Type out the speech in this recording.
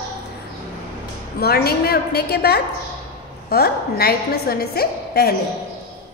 Morning में उठने के बाद और नाइट में सोने से पहले।